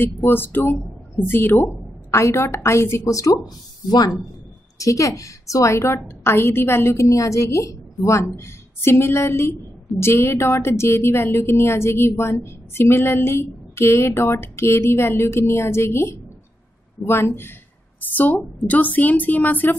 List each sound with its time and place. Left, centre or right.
0.2 s a woman's voice: left
4.7 s a woman's voice: left